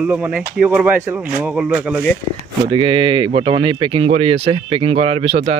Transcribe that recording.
মানে সিও কৰিব আহিছিল, ময়ো কৰিলোঁ একেলগে। গতিকে বৰ্তমান সি পেকিং কৰি আছে। পেকিং কৰাৰ পিছত।